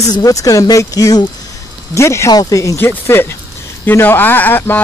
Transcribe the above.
Is what's going to make you get healthy and get fit. You know, my